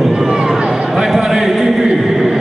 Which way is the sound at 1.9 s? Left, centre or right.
Centre.